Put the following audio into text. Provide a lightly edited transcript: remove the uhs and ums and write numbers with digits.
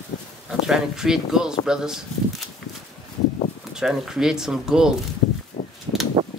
I'm trying to create goals, brothers. I'm trying to create some gold.